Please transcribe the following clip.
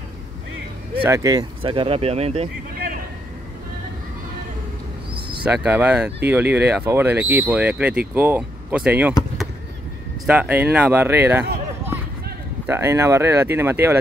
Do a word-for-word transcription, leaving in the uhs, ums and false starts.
Saque, saca rápidamente. Saca, va tiro libre a favor del equipo de Atlético Costeño. Está en la barrera. Está en la barrera, la tiene Mateo. La